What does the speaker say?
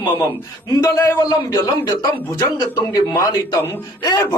મમમ દલેવ લંબ્ય લંબ્ય તમ ભુજંગ તુંગી માનિતમ એ.